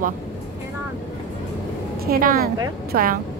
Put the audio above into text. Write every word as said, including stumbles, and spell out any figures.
계란. 계란. 좋아요.